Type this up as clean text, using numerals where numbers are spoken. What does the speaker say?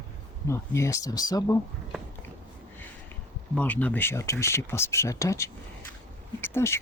No, nie jestem sobą. Można by się oczywiście posprzeczać. I ktoś,